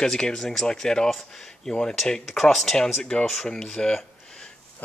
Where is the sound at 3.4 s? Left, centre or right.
Centre.